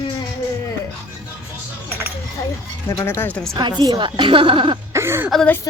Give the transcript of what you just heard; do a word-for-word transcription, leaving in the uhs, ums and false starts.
Не пам'ятаєш, дивись, яка краса. А, Діва. Але.